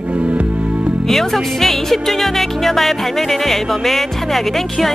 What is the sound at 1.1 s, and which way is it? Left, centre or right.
Speech, centre.